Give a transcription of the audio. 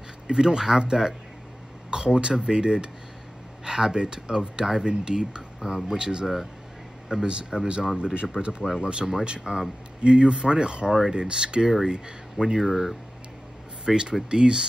If you don't have that cultivated habit of diving deep, which is a Amazon leadership principle I love so much, you find it hard and scary when you're faced with these.